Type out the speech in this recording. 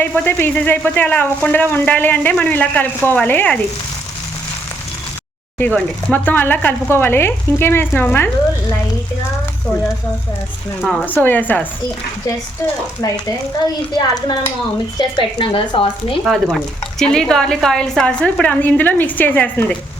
అయిపోతే, పీసెస్ అయిపోతే అలా అవ్వకుండా ఉండాలి అంటే మనం ఇలా కలుపుకోవాలి. అది ఇదిగోండి, మొత్తం అలా కలుపుకోవాలి. ఇంకేం వేస్తున్నావమ్మా? లైట్ గా సోయా సాస్ వేస్తున్నాను. Soya sauce. Just light. ఇంకా ఇది ఆల్రెడీ మనం మిక్స్ చేసి పెట్టినాం కదా సాస్ ని. అదిగోండి, chilli garlic oil sauce ఇప్పుడు ఇందులో మిక్స్ చేసేస్తుంది.